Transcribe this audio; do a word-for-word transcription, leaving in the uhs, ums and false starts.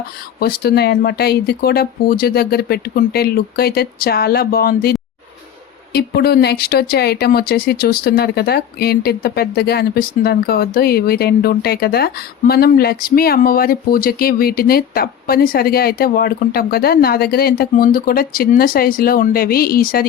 వస్తున్నాయి అనమాట. ఇది కూడా పూజ దగ్గర పెట్టుకుంటే లుక్ అయితే చాలా బాగుంది. ఇప్పుడు నెక్స్ట్ వచ్చే ఐటెం వచ్చేసి చూస్తున్నారు కదా, ఏంటి ఇంత పెద్దగా అనిపిస్తుంది అనుకోవద్దు. ఇవి రెండు ఉంటాయి కదా, మనం లక్ష్మీ అమ్మవారి పూజకి వీటిని తప్పనిసరిగా అయితే వాడుకుంటాం కదా. నా దగ్గర ఇంతకు ముందు కూడా చిన్న సైజులో ఉండేవి, ఈసారి.